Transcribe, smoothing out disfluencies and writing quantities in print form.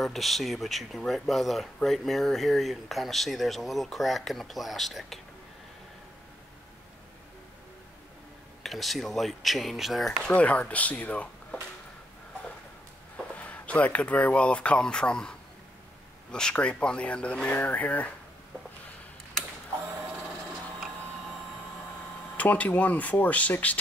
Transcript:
Hard to see, but you can, right by the right mirror here, you can kind of see there's a little crack in the plastic. Kind of see the light change there. It's really hard to see though. So that could very well have come from the scrape on the end of the mirror here. 21/4/16.